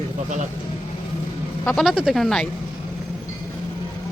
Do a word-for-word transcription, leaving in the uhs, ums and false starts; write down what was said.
পাপালাতে তো এখানে নাই।